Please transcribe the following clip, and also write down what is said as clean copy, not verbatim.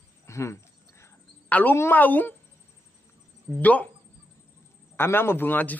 Alo Mawu dɔ ame ame eve hã.